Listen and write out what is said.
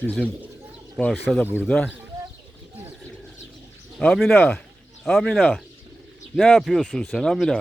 Bizim Barsa da burada. Amina, Amina. Ne yapıyorsun sen Amina?